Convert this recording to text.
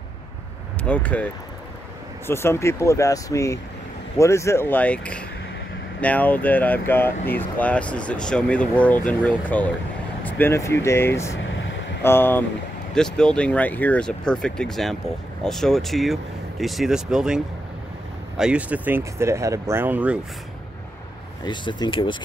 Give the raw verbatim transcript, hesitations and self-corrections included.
Okay, so some people have asked me, what is it like now that I've got these glasses that show me the world in real color? It's been a few days. Um, this building right here is a perfect example. I'll show it to you. Do you see this building? I used to think that it had a brown roof. I used to think it was